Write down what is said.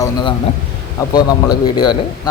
വുന്നതാണ്. അപ്പോൾ നമ്മൾ വീഡിയോയിൽ.